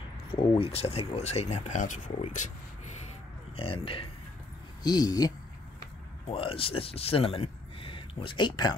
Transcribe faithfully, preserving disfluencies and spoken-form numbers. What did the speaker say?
Four weeks, I think it was eight and a half pounds for four weeks. And he was, this is Cinnamon, was eight pounds.